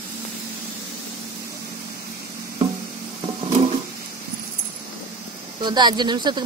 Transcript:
இப்போ வந்து 5 நிமிஷத்துக்கு.